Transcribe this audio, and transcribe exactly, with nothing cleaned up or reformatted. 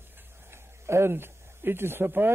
And it is surprising.